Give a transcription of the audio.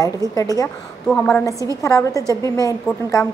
Light भी cut गया। तो हमारा नसीब ही ख़राब रहता है, जब भी मैं इंपॉर्टेंट काम।